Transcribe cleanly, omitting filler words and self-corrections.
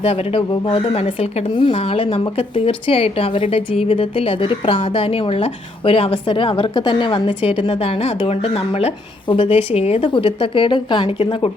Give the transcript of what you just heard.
അത് അവരുടെ ഉപബോധ മനസ്സിൽ കിടന്ന് നാളെ നമുക്ക് തീർച്ചയായിട്ടും അവരുടെ ജീവിതത്തിൽ അതൊരു പ്രാധാന്യമുള്ള ഒരു അവസരം അവർക്ക് തന്നെ വന്നു ചേരുന്നതാണ്. അതുകൊണ്ട് നമ്മൾ ഉപദേശം ഏത് കുരുത്തക്കേട് കാണിക്കുന്ന.